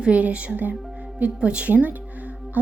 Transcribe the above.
Вирішили, відпочинуть.